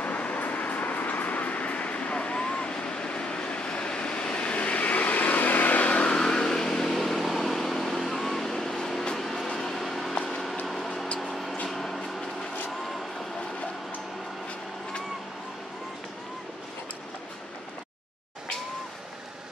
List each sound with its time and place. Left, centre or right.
0.0 s vehicle: left
6.1 s vehicle: centre
11.1 s a sound: centre
11.7 s vehicle: centre